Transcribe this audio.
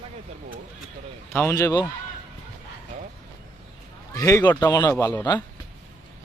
থাউন যাইব। এই ঘরটা মনে হয় ভালো না?